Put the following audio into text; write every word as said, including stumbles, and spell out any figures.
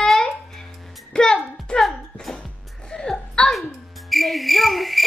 Pum, pum. Oi, nee jongens.